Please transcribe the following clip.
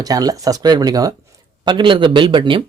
சேனலை சப்ஸ்கிரைப் பண்ணிக்கோங்க. பக்கத்தில் இருக்க பெல் பட்டனையும்.